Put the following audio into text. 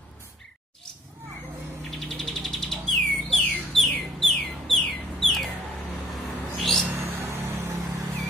(no speech)